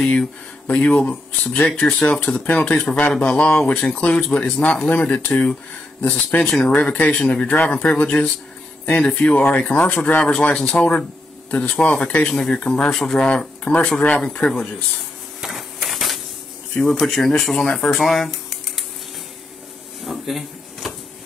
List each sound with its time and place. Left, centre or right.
0.0 s speech: centre
0.7 s speech: left
1.8 s speech: centre; by 6.5 s left
6.5 s speech: centre; by 10.3 s left
10.3 s speech: centre
11.8 s speech: centre
12.2 s speech: centre
15.4 s printer: centre
16.8 s speech: centre
20.1 s a sound: centre